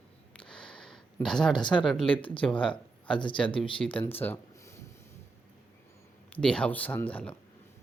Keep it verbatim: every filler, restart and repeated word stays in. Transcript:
ढसाढसा रडलेत जेव्हा आजच्या दिवशी त्यांचं देहावसान झालं.